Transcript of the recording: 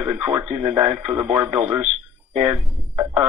and 14-9 for the Moore Builders. And